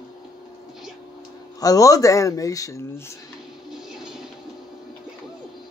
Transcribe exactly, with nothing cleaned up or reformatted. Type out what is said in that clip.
I love the animations.